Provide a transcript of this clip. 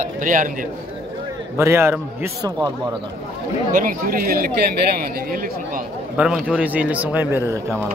1,5 deb. 1,5 100 so'm qoldi bu arada. 1450 ga ham beraman deb, 50 so'm qoldi. 1450 so'mga ham berar ekan mana.